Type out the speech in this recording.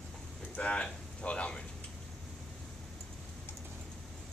Click that, tell it how many.